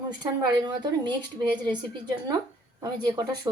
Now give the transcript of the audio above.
অনুষ্ঠান বাড়ির মতন মিক্সড ভেজ রেসিপির জন্য আমি যে কটা।